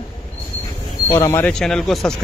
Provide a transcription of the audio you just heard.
और हमारे चैनल को सब्सक्राइब।